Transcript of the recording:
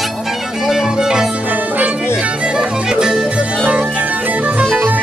(no speech)